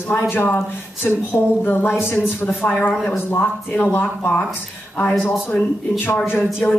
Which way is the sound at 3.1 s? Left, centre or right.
Left.